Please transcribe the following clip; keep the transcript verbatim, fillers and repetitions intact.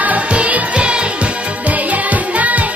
D J, day and night.